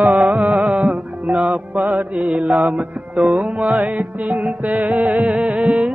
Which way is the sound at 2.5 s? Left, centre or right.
Right.